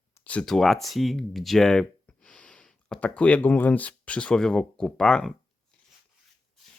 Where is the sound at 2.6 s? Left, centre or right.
Centre.